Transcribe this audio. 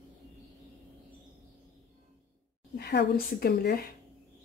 نحاول نسقم مليح.